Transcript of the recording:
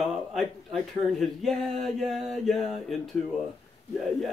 I turned his yeah, yeah, yeah into a yeah, yeah.